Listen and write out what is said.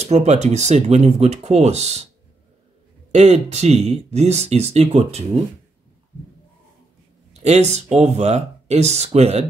Property, we said when you've got cos AT, this is equal to S over S squared.